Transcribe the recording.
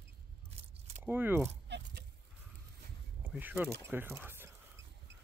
Cuiul? Cuișorul, cred că a fost.